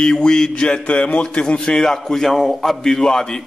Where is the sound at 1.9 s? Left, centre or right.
Centre.